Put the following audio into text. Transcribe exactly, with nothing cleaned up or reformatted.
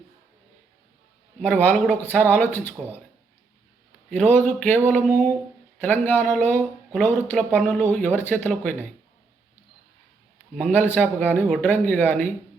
మరి వాళ్ళు కూడా ఒకసారి ఆలోచించుకోవాలి. ఈరోజు కేవలము తెలంగాణలో కులవృత్తుల పన్నులు ఎవరి చేతిలోకి పోయినాయి? మంగళ షాపు కానీ, వడ్రంగి కానీ.